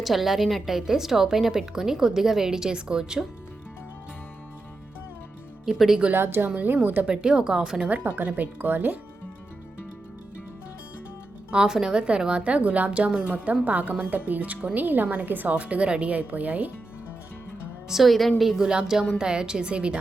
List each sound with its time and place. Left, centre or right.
0.0 s a woman's voice: centre
5.6 s speech: centre
6.1 s a woman's voice: right
7.0 s a woman's voice: centre
7.9 s a woman's voice: right
11.5 s a woman's voice: centre; by 16.7 s right
17.8 s a woman's voice: centre; by 20.0 s right